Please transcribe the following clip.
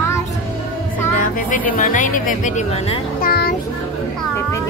Sudah, Pepe di mana ini? Pepe di mana? Pepe.